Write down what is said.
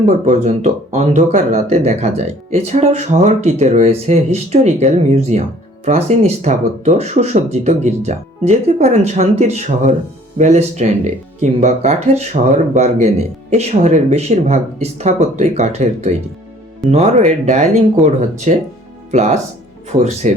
পর্যন্ত অন্ধকার রাতে দেখা যায়। এছাড়াও শহরটিতে রয়েছে হিস্টোরিক্যাল মিউজিয়াম, প্রাচীন স্থাপত্য, সুসজ্জিত গির্জা। যেতে পারেন শান্তির শহর ব্যালেস্ট্র্যান্ডে কিংবা কাঠের শহর বার্গেনে। এই শহরের বেশিরভাগ স্থাপত্যই কাঠের তৈরি। নরওয়ের ডায়ালিং কোড হচ্ছে +47।